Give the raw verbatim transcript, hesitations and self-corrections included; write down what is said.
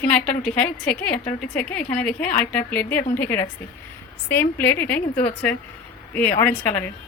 একটা রুটি খাই, ছেঁকে একটা রুটি ছেঁকে এখানে রেখে আরেকটা প্লেট দিয়ে এরকম ঢেকে রাখছি। সেম প্লেট এটাই, কিন্তু হচ্ছে অরেঞ্জ কালারের।